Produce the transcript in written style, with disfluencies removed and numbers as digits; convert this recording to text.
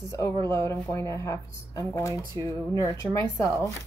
Is overload. I'm going to nurture myself.